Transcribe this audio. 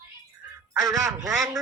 ไอ้ร่างทอง